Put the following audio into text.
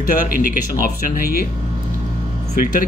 Filter indication option है ये। Filter.